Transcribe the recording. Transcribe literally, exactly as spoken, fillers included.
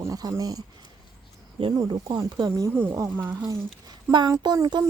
นะคะแม่ เดี๋ยวหนูดูก่อนเผื่อมีหูออกมาให้ บางต้นก็